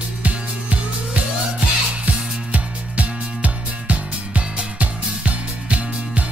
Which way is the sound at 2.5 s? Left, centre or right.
Right.